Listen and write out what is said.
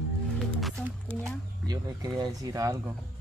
¿Qué pasó, cuñado? Yo le quería decir algo.